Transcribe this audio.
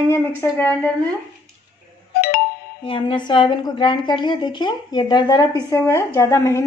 Mixer grinder में। ये हमने सोयाबीन को ग्राइंड कर लिया। देखिए ये दरदरा पिसे हुआ है, ज़्यादा महीन।